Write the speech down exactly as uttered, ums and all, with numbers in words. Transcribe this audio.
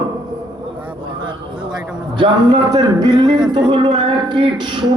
জান্নাতের বিল্ডিং তো হলো এক ইট।